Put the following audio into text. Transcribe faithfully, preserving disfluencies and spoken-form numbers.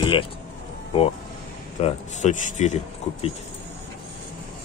Блять. О, так, сто четыре купить.